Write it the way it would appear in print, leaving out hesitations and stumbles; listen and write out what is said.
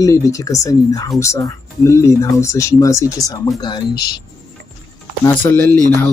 Lalle da kika sani na Hausa, lalle na Hausa shi ma sai ki samu garin shi. Na san lalle na Hausa.